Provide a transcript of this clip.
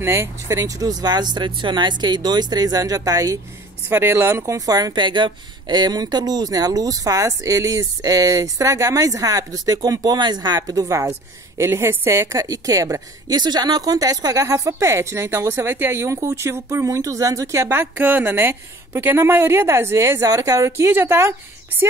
Né? Diferente dos vasos tradicionais, que aí 2, 3 anos já tá aí esfarelando conforme pega muita luz, né? A luz faz eles estragar mais rápido, se decompor mais rápido o vaso. Ele resseca e quebra. Isso já não acontece com a garrafa PET, né? Então você vai ter aí um cultivo por muitos anos, o que é bacana, né? Porque na maioria das vezes, a hora que a orquídea tá se